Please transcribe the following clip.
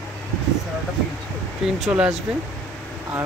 সালোয়ারটা print. Print চলে আসবে। আর